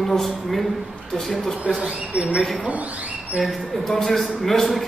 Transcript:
Unos 1,200 pesos en México. Entonces, no es un